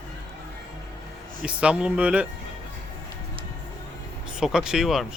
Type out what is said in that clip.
İstanbul'un böyle sokak şeyi varmış.